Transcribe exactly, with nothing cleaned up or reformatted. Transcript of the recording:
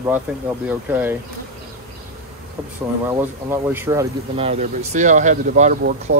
But I think they'll be okay. Hope so. Anyway, I was, I'm not really sure how to get them out of there, but see how I had the divider board closed?